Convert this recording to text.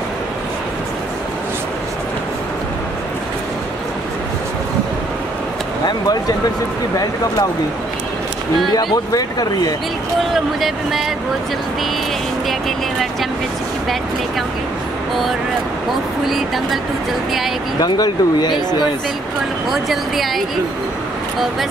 Ma'am, world championship की belt कब लाओगी? India बहुत वेट कर रही है। बिल्कुल, मुझे भी, मैं बहुत जल्दी इंडिया के लिए वर्ल्ड चैम्पियनशिप की बेल्ट लेके आऊँगी और होपफुली दंगल 2 जल्दी आएगी। दंगल 2, यस। बिल्कुल बिल्कुल, बहुत जल्दी आएगी और बस।